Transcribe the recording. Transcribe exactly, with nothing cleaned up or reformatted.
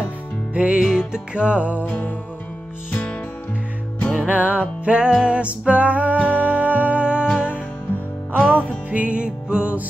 Paid the cost. When I pass by, all the people.